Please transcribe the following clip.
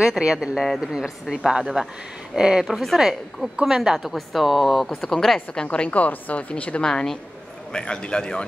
Psichiatria dell'Università di Padova. Professore, come è andato questo congresso che è ancora in corso e finisce domani? Beh, al di là di ogni